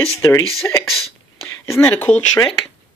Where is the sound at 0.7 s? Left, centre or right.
Left.